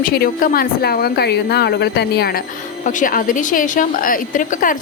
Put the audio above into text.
ശരിയൊക്കെ മനസ്സിലാവാൻ കഴിയുന്ന ആളുകൾ തന്നെയാണ്. പക്ഷെ അതിനുശേഷം ഇത്രയൊക്കെ.